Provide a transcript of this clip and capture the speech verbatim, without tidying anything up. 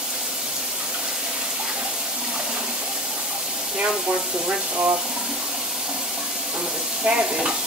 Now I'm going to rinse off some of this cabbage.